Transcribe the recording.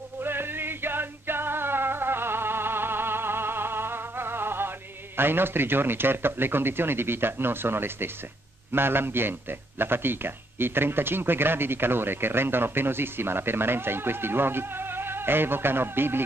Ai nostri giorni, certo, le condizioni di vita non sono le stesse, ma l'ambiente, la fatica, i 35 gradi di calore che rendono penosissima la permanenza in questi luoghi evocano biblicamente.